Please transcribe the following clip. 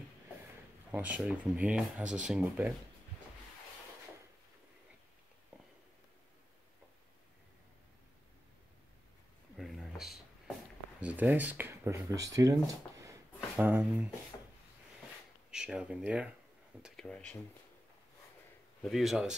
I'll show you from here. Has a single bed. Very nice. There's a desk, perfect for a student. Fan, shelf in there, decoration. The views are the